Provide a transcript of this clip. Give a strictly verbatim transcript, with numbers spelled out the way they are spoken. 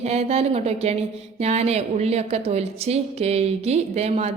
ഏതായാലും ഇങ്ങോട്ട് നോക്കിയാണ്, ഞാൻ ഉള്ളിയൊക്കെ തൊലിച്ച് കഴുകി ഇതേമാതിരി.